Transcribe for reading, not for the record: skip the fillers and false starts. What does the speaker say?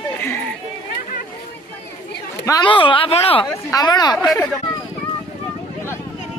ମାମୁଁ, ଆପଣ।